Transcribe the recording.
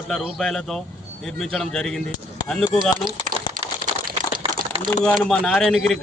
కోట్ల రూపాయలతో నిర్మించడం జరిగింది. అందుకుగాను మా నారాయణగిరి.